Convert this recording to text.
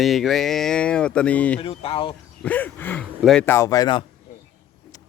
อีกแล้วตอนนี้ ไปดูเตา เลยเต่าไปเนาะ